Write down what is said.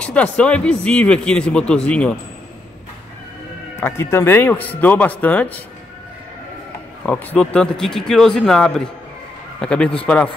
Oxidação é visível aqui nesse motorzinho, ó. Aqui também oxidou bastante. Oxidou tanto aqui que criou zinabre na cabeça dos parafusos.